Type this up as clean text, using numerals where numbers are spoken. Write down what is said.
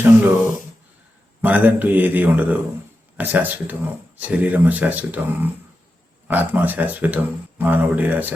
ప్రపంచంలో మనదంటూ ఏది ఉండదు, అశాశ్వతము. శరీరం అశాశ్వతం, ఆత్మ అశాశ్వతం, మానవుడి.